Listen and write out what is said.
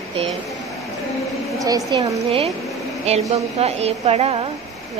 हैं। जैसे हमने एल्बम का ए पढ़ा।